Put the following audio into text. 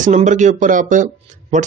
इस नंबर के ऊपर आप।